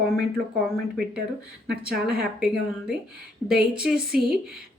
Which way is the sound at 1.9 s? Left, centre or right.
Right.